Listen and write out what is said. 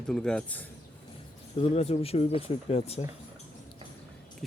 তেঁতুল গাছ, তেঁতুল গাছ অবশ্যই ওই বছর উঠতে আছে। কি।